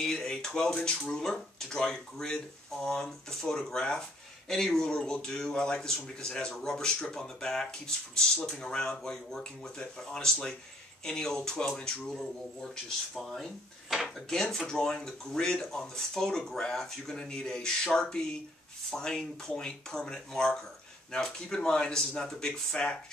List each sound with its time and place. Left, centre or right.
0.0 s speech: centre